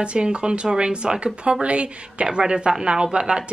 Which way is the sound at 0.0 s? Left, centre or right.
Right.